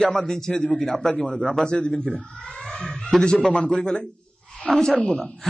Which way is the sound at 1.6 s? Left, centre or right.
Left.